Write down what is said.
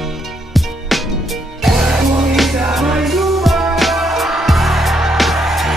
Bora começar mais uma.